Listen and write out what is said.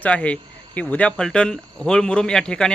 आहे की उद्या फलटण होळ मुरुम या ठिकाणी.